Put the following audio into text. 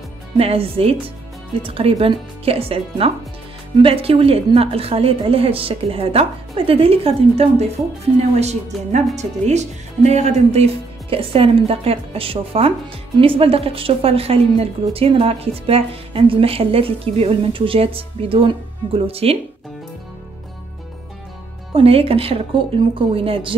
مع الزيت اللي تقريبا كأس عندنا. من بعد كيولي عندنا الخليط على هذا الشكل هذا. بعد ذلك غادي نبداو نضيفو في النواشف ديالنا بالتدريج. هنايا غادي نضيف كأسان من دقيق الشوفان. بالنسبة لدقيق الشوفان الخالي من الجلوتين راه كيتباع عند المحلات اللي كيبيعوا المنتوجات بدون جلوتين. وهنايا كنحركوا المكونات.